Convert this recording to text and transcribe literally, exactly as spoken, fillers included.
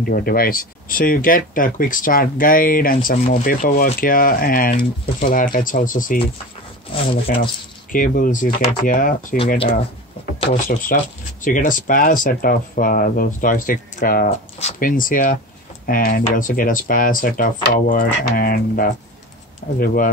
Your device. So you get a quick start guide and some more paperwork here, and before that, let's also see uh, the kind of cables you get here. So you get a host of stuff. So you get a spare set of uh, those joystick uh, pins here, and you also get a spare set of forward and uh, reverse.